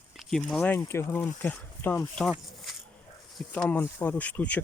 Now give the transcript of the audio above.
Такі маленькі гронки, там, там. І там он пару штучок.